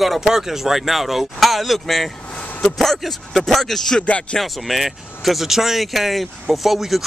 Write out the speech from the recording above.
Go to Perkins right now, though. All right, look, man. The Perkins trip got canceled, man. Because the train came before we could.